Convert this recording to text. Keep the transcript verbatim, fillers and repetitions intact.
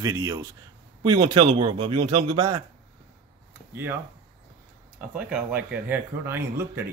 Videos. What do you want to tell the world, Bubba? You want to tell them goodbye? Yeah. I think I like that haircut. I ain't looked at it.